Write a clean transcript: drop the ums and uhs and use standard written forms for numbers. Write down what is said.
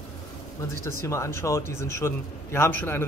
Wenn man sich das hier mal anschaut, die haben schon eine